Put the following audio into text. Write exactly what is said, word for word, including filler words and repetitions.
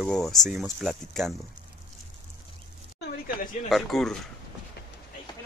Luego seguimos platicando. Parkour.